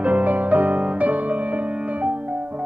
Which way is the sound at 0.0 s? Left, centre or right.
Right.